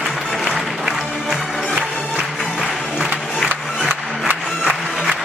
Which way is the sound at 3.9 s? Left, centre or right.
Right.